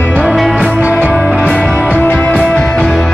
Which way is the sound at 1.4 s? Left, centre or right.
Left.